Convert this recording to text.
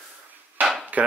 Can